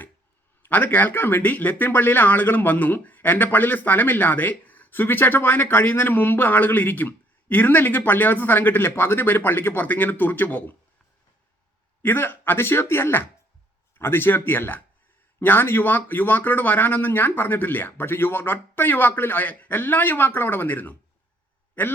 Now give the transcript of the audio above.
അത് കേൾക്കാൻ വേണ്ടി ലത്തീൻ പള്ളിയിലെ ആളുകളും വന്നു. എന്റെ പള്ളിയിൽ സ്ഥലമില്ലാതെ സുവിശേഷ വായന കഴിയുന്നതിന് മുമ്പ് ആളുകൾ ഇരിക്കും. ഇരുന്നില്ലെങ്കിൽ പള്ളിയകത്ത് സ്ഥലം കിട്ടില്ല. പകുതി പേര് പള്ളിക്ക് പുറത്തിങ്ങനെ തുറിച്ചു പോകും. ഇത് അതിശയോക്തിയല്ല, അതിശയോക്തിയല്ല. ഞാൻ യുവാക്കളോട് വരാനൊന്നും ഞാൻ പറഞ്ഞിട്ടില്ല. പക്ഷെ ഒറ്റ യുവാക്കളിൽ എല്ലാ യുവാക്കളും അവിടെ വന്നിരുന്നു.